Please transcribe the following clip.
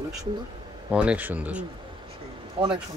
অনেক সুন্দর, অনেক সুন্দর, অনেক সুন্দর।